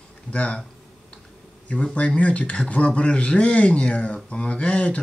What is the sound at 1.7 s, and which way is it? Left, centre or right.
Speech, left.